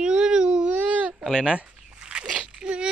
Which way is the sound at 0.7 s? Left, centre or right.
Right.